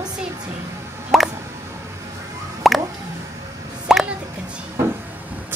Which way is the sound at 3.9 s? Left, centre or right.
Centre.